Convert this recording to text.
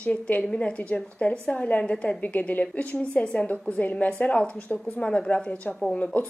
Elmi nəticə müxtəlif sahələrində tətbiq edilib. 3089 elmi əsər, 69 monoqrafiya çap olunub.